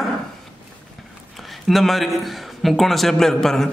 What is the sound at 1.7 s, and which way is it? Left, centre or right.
A man's voice, centre.